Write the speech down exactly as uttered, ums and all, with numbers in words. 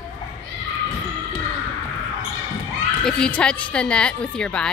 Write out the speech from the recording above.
If you touch the net with your body.